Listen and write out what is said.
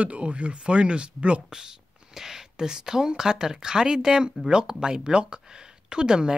Of your finest blocks. The stonecutter carried them block by block to the